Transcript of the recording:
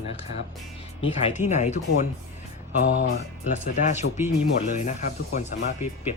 นะครับ มีขายที่ไหนทุกคนLazada Shopee มีหมดเลยนะครับ ทุกคนสามารถไปเปรียบ